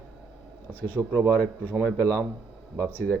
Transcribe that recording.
আজকে শুক্রবার একটু সময় পেলাম, ভাবছি যে।